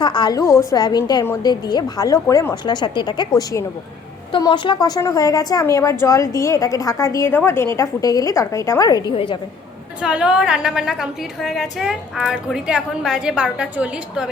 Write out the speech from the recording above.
আলু ও সয়াবিনটা এর মধ্যে দিয়ে ভালো করে মশলার সাথে এটাকে কষিয়ে নেবো। তো মশলা কষানো হয়ে গেছে, আমি এবার জল দিয়ে এটাকে ঢাকা দিয়ে দেবো। দেন এটা ফুটে গেলেই তরকারিটা আমার রেডি হয়ে যাবে। চলো, রান্না বান্না কমপ্লিট হয়ে গেছে। আর ঘড়িতে এখন বাজে 12:40। তো আমি